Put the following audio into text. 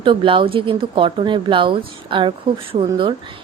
তো ব্লাউজই কিন্তু কটনের ব্লাউজ আর খুব সুন্দর।